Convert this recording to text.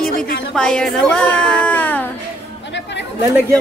With Tito Fire na. Wow! Lalagyan.